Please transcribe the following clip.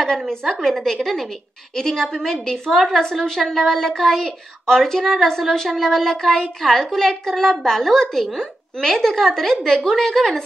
ගන්න මිසක් වෙන දෙයකට නෙවෙයි. ඉතින් අපි මේ default resolution level එකයි original resolution level එකයි කැල්කියුලේට් කරලා බැලුවොතින් මේ දෙක අතරේ දෙගුණයක වෙනසක්.